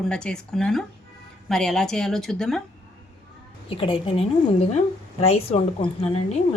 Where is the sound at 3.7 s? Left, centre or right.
Left.